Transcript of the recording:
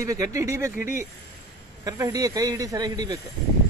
ಹಿಡಿಬೇಕು, ಎಟ್ಟು ಹಿಡಿಬೇಕು, ಹಿಡಿ ಕರೆಕ್ಟ್ ಹಿಡಿ, ಕೈ ಹಿಡಿ, ಸರಿಯಾಗಿ ಹಿಡಿಬೇಕು.